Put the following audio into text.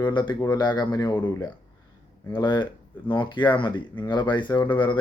കൊല്ലത്തിൽ കൂടുതൽ ആ കമ്പനി ഓടില്ല. നിങ്ങൾ നോക്കിയാൽ മതി. നിങ്ങൾ പൈസ കൊണ്ട് വെറുതെ.